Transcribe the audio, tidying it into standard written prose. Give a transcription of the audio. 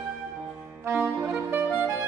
(no speech)